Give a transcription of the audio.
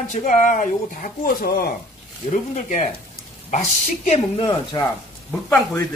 제가 요거 다 구워서 여러분들께 맛있게 먹는 자 먹방 보여드릴게요.